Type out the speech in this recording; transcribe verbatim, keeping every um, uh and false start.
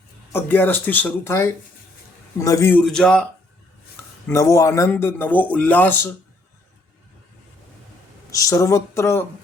અગિયારસથી શરૂ થાય. નવી ઉર્જા, નવો આનંદ, નવો ઉલ્લાસ સર્વત્ર.